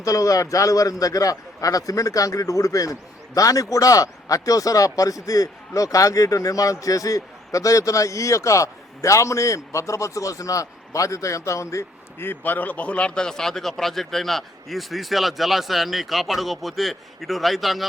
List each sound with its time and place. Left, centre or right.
0.0 s a man's voice: left
12.2 s speech: left; by 17.8 s centre